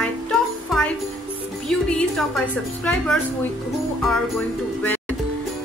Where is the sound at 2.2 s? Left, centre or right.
Centre.